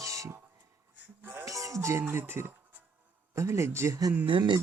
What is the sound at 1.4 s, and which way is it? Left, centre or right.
Music, right.